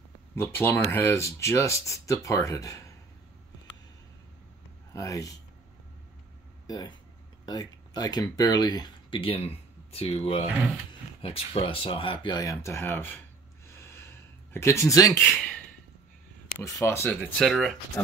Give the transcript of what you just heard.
The plumber has just departed. I can barely begin to express how happy I am to have a kitchen sink with faucet, etc.